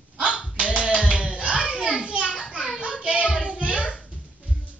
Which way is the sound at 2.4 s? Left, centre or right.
Right.